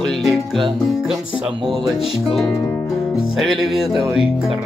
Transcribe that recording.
Хулиган комсомолочку за вельветовый.